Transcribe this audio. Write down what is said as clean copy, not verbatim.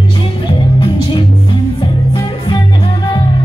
झिम रिम झिम सन सन सन सन हवा।